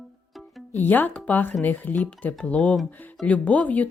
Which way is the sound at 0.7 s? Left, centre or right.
Left.